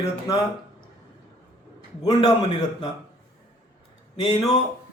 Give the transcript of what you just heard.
ರತ್ನ, ಗೂಂಡಾ ಮುನಿರತ್ನ, ನೀನು.